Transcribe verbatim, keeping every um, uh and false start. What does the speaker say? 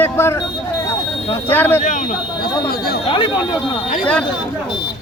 একবার চেয়ারম্যান।